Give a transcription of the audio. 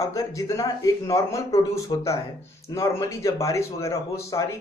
अगर जितना एक नॉर्मल प्रोड्यूस होता है, नॉर्मली जब बारिश वगैरह हो, सारी।